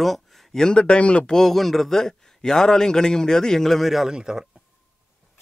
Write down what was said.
எந்த டைமில் போகுன்றதை யாராலையும் கணிக்க முடியாது, எங்களை மாரி ஆளுங்களை தவிர.